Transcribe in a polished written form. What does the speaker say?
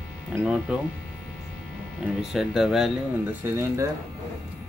NO2, and we set the value in the cylinder.